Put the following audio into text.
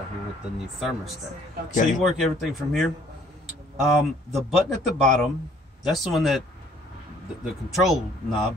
Here with the new thermostat. Okay. So you work everything from here. The button at the bottom, that's the one that the control knob.